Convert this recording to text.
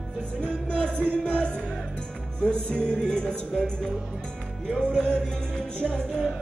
Tessnem-as i tmaziɣt, tessirim-as bandu, ya ura d imjahden,